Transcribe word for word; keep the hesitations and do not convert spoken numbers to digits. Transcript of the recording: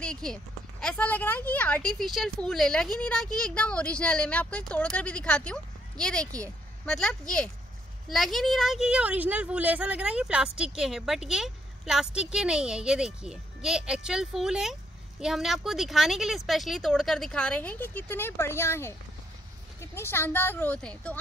देखिए, ऐसा लग रहा है कि ये आर्टिफिशियल फूल है, लग ही नहीं रहा कि ये एकदम ओरिजिनल है। मैं आपको एक तोड़कर भी दिखाती हूँ। ये देखिए, मतलब ये लग ही नहीं रहा कि ये ओरिजिनल फूल है, ऐसा लग रहा है ये प्लास्टिक के हैं, बट ये प्लास्टिक के नहीं है। ये देखिए, ये एक्चुअल फूल है। ये हमने आपको दिखाने के लिए स्पेशली तोड़कर दिखा रहे हैं कि कितने बढ़िया है, कितनी शानदार ग्रोथ है। तो।